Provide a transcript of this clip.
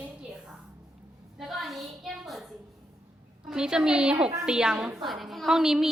เก๋ค่ะ แล้วก็อันนี้แก้มเปิดสิ นี้จะมี 6 เตียง ห้องนี้มี